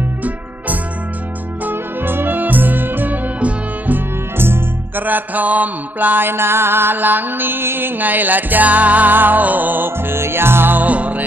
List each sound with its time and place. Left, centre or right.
1.6 s music: right
3.3 s music: right
4.4 s music: right
5.0 s mantra: right